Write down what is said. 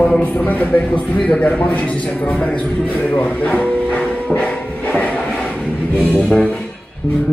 Lo strumento è ben costruito, gli armonici si sentono bene su tutte le corde.